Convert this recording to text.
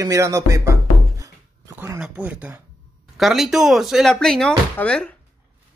Mirando a Peppa. Tocaron la puerta. Carlitos, es la Play, ¿no? A ver.